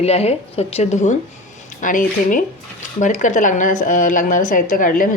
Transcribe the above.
आहे स्वच्छ धुवून आणि इथे मी भरीत करता लागणारं साहित्य काढले.